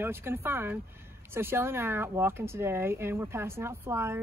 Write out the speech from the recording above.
Know what you're gonna find. So Shelly and I are out walking today, and we're passing out flyers.